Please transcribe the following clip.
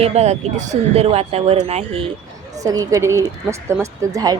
हे बघा किती सुंदर वातावरण आहे. सगळीकडे मस्त मस्त झाड.